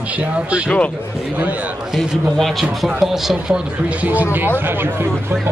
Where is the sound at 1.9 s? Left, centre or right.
Centre.